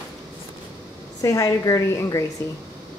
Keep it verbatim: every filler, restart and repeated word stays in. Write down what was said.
Say hi to Gertie and Gracie.